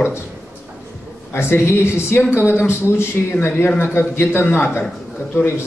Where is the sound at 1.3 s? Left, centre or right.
Left.